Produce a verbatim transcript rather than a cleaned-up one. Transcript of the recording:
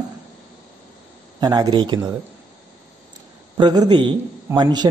ഞാൻ ആഗ്രഹിക്കുന്നത്. പ്രകൃതി മനുഷ്യൻ.